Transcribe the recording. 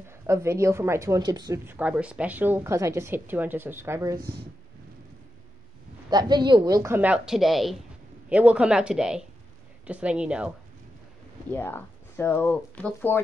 A video for my 200 subscriber special, because I just hit 200 subscribers. That video will come out today. It will come out today. Just letting you know. Yeah. So, look forward.